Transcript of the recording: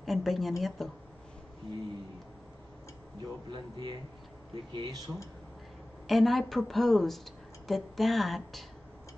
And Peña Nieto. Y yo planteé de que eso And I proposed that that